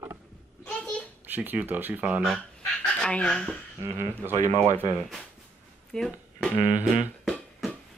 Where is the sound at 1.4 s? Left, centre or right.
Right.